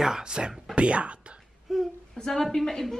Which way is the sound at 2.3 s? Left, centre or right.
Centre.